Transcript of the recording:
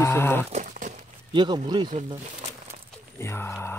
있었나? 얘가 물에 있었나? 야.